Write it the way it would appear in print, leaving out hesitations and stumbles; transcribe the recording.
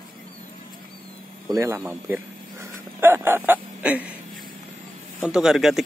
Bolehlah mampir. Untuk harga